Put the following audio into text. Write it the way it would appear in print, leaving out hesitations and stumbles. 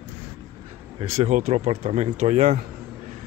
Ese es otro apartamento allá.